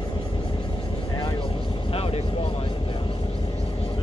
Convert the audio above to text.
哎呀，还有连挂吗？还是怎样？